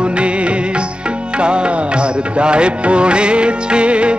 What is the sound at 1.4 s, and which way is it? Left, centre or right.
Music, right.